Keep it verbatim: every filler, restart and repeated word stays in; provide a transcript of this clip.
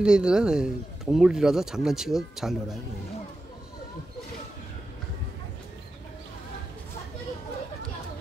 어린이들은 동물이라서 장난치고 잘 놀아요.